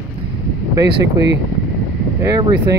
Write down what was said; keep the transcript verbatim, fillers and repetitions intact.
Basically, everything.